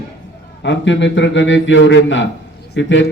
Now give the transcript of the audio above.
आमचे मित्र गणेश देवरेंना की त्यांनी.